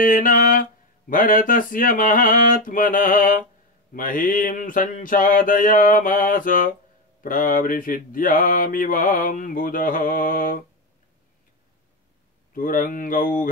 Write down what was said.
सेना भरतस्य महात्मनः महीं संछादयामास प्रावृषिद्यामिवाम्बुदः। तुरङ्गौघ।